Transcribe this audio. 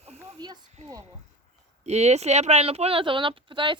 Обов'язково. І якщо я правильно поняла, то вона питається.